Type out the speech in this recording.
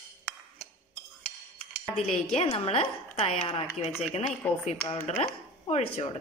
അതിലേക്ക് നമ്മൾ തയ്യാറാക്കി വെച്ചേക്കുന്ന ഈ കോഫി പൗഡർ ഒഴിച്ചു കൊടുക്കാം.